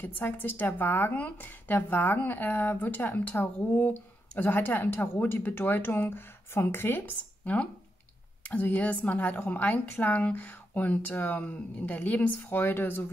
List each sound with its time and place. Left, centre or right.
0.0 s a woman's voice: left
7.5 s a woman's voice: left